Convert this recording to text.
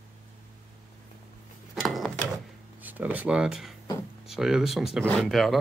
Status light. So yeah, this one's never been powered up.